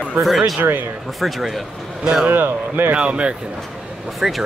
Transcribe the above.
Refrigerator. Refrigerator. No, no, no. American. No, American. Refrigerator.